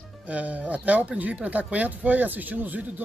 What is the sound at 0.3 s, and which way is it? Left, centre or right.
Speech, right.